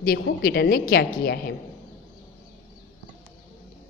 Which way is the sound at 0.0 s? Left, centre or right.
Left.